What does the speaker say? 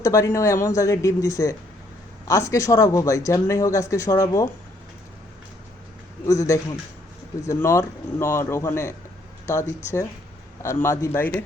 পারি না, এমন জায়গায় ডিম দিছে। আজকে সরাবো ভাই, যেমনি হোক আজকে সরাবো। ওই যে দেখুন, ওই যে নর নর ওখানে তা দিচ্ছে আর মাদি বাইরে।